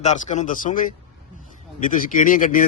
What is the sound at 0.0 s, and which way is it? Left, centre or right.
Speech, centre.